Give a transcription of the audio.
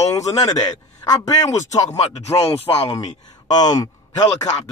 Or none of that. I been was talking about the drones following me. Helicopters.